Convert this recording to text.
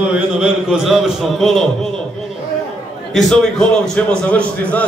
Jedno veliko završno kolo. I s ovim kolom ćemo završiti.